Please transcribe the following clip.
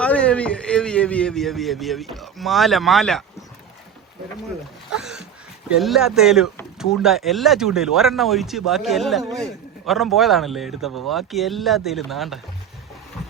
അത് heavy heavy heavy heavy heavy heavy heavy. മാല മാല. എല്ലാ തേലും ചൂണ്ട, എല്ലാ ചൂണ്ടയിലും ഒരെണ്ണം ഒഴിച്ച് ബാക്കി എല്ലാ, ഒരെണ്ണം പോയതാണല്ലേ എടുത്തപ്പോ, ബാക്കി എല്ലാ തേലും നാണ്ട.